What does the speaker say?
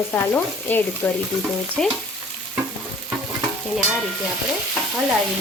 મસાલો એડ કરી દીધો છે. એને આ રીતે આપણે હલાવી.